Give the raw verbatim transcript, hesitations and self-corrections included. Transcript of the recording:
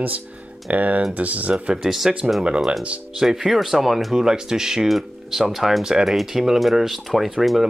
And this is a fifty-six millimeter lens. So if you're someone who likes to shoot sometimes at eighteen millimeters, twenty-three millimeters,